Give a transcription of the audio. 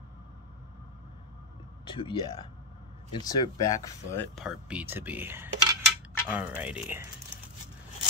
Two, yeah. Insert back foot, part B to B. Alrighty.